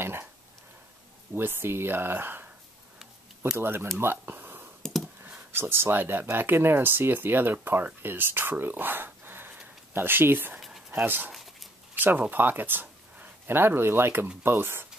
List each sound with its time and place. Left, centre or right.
0.0 s a sound: right
1.3 s speech: right
3.5 s speech: right
4.0 s a sound: right
5.5 s speech: right
11.3 s dog: centre
11.9 s speech: right